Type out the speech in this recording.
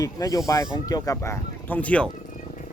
อีกนโยบายของเกี่ยวกับท่องเที่ยว